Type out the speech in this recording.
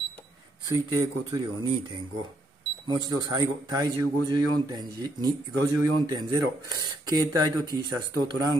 推定骨量 2.5。もう一度最後、体重 54.2、54.0、携帯と T シャツとトラン。